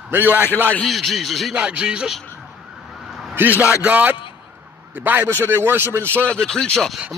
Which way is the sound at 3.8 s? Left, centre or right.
Right.